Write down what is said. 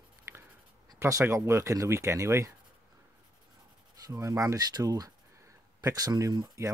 Plus I got work in the week anyway. So I managed to pick some new